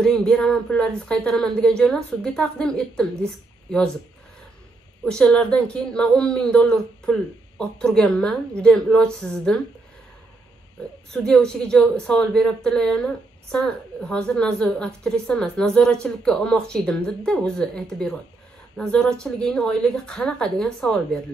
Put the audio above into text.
Turing, beraman pullaringizni, qaytaraman degan joylarni sudga taqdim etdim disk yozib. O'shalardan keyin man 10 000 dollar pul olib turganman, judayam ilojsiz edim. Sudya o'shaga savol beryaptilar yana, san hozir aktrisa emas, nazoratchilikka olmoqchi edim dedida, o'zi aytib beryapti. Nazoratchiligingni oyligi qanaqa degan savol berdilar.